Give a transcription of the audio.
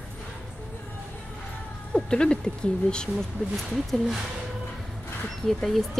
Ну, кто любит такие вещи, может быть, действительно какие-то есть.